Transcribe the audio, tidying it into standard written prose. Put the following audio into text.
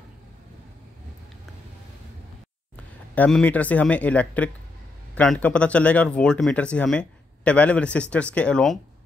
Ammeter से हमें electric current का पता चलेगा और वोल्ट मीटर से हमें 12 रेसिस्टर्स के अलोंग।